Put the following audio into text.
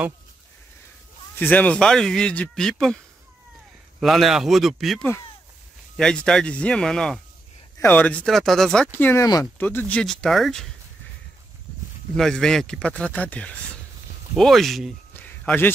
Fizemos vários vídeos de pipa lá na rua do Pipa. E aí de tardezinha, mano, ó, é hora de tratar das vaquinhas, né, mano? Todo dia de tarde nós vem aqui pra tratar delas. Hoje a gente